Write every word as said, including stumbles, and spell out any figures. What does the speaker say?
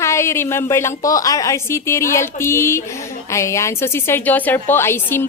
Remember lang po, R R City Realty. Ayan. So si Sir Joser po ay simple.